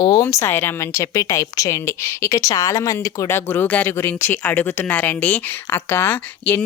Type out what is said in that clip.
ఓం సాయిరామ్ అని చెప్పి టైప్ చేయండి. ఇక చాలామంది కూడా గురువుగారి గురించి అడుగుతున్నారండి. అక్క,